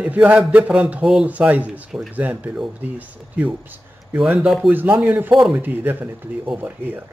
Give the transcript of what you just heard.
If you have different hole sizes, for example, of these tubes, you end up with nonuniformity definitely over here.